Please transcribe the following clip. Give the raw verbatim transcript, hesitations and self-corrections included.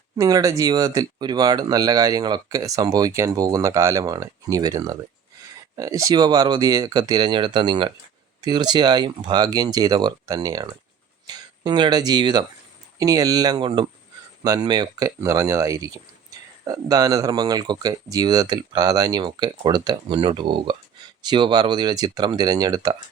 നിങ്ങളുടെ ജീവിതത്തിൽ ഒരുപാട് നല്ല കാര്യങ്ങളൊക്കെ സംഭവിക്കാൻ പോകുന്ന കാലമാണ് ഇനി വരുന്നത്. ശിവപാർവതിയെയൊക്കെ തിരഞ്ഞെടുത്ത നിങ്ങൾ തീർച്ചയായും ഭാഗ്യം ചെയ്തവർ തന്നെയാണ്. നിങ്ങളുടെ ജീവിതം ഇനി എല്ലാം കൊണ്ടും നന്മയൊക്കെ നിറഞ്ഞതായിരിക്കും. ദാനധർമ്മങ്ങൾക്കൊക്കെ ജീവിതത്തിൽ പ്രാധാന്യമൊക്കെ കൊടുത്ത് മുന്നോട്ട് പോവുക. ശിവപാർവതിയുടെ ചിത്രം തിരഞ്ഞെടുത്ത.